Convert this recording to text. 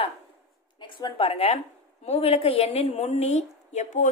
Next one பாருங்க. மூவிலக்க எண்ணின் முன்னி எப்போது?